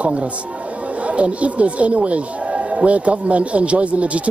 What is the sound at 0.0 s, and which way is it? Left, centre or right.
Speech, right.